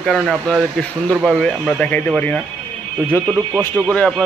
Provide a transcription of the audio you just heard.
কারণে আপনাদেরকে সুন্দরভাবে আমরা দেখাইতে পারি না। তো যতটুকু কষ্ট করে আপনার।